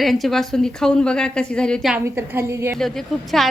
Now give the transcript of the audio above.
यांची बासुंदी खाऊन बघा कशी झाली होती. आम्ही तर खाल्लेली आले होते, खूप छान.